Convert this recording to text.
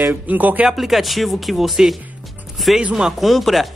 Em qualquer aplicativo que você fez uma compra,